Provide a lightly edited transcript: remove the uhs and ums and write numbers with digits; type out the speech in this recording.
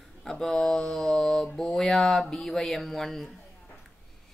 അപ്പോൾ ബോയ BYM1.